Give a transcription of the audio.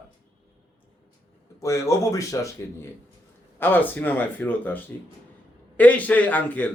অপু বিশ্বাসকে নিয়ে। আবার সিনেমায় ফেরত আসি। এই সেই আঙ্কেল।